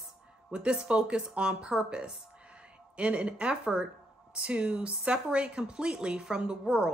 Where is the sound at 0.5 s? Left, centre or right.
Right.